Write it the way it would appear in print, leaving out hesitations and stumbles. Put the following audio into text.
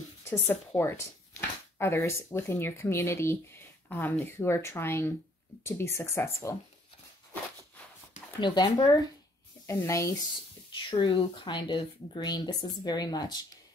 To support others within your community who are trying to be successful. November, a nice, true kind of green. This is very much